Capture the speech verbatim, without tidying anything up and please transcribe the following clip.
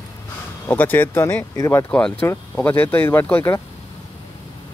ఒక చేత్తోని ఇది పట్టుకోవాలి చూడు, ఒక చేత్తో ఇది పట్టుకో ఇక్కడ.